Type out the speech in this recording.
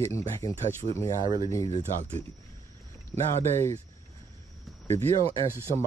Getting back in touch with me. I really needed to talk to you. Nowadays, if you don't answer somebody